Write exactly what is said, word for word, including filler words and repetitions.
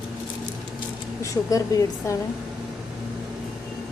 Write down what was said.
Sugar ബീഡ്സാണ്.